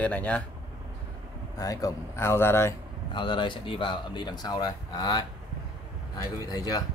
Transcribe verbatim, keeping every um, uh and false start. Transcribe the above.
Này nhá. Đấy, cổng ao ra đây, ao ra đây sẽ đi vào âm ly đằng sau đây. Đấy. Đấy, quý vị thấy chưa?